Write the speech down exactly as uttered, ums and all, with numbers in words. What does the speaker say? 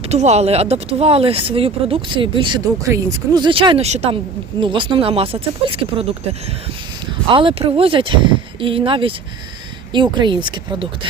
Адаптували, адаптували свою продукцію більше до української. Ну, звичайно, що там, ну, основна маса — це польські продукти, але привозять і навіть і українські продукти.